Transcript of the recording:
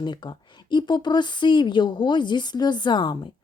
І попросив його зі сльозами.